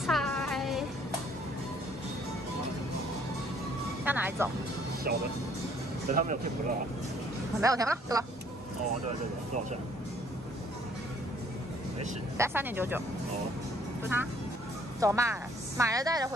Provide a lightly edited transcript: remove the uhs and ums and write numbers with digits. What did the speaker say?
菜要哪一种？小的，可它没有甜不辣。没有甜不辣，这个。哦，对，这个多少钱？没事。在3.99。哦。就它，走嘛，买了带了回。